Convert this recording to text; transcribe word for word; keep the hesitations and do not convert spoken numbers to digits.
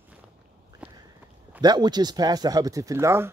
That which is past, ahabati fillah,